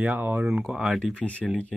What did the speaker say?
या और उनको आर्टिफिशियली।